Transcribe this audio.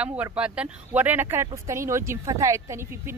Barbaaddan warreen akkana dhuftanii nu wajjin fataa jettanii Finfinnee.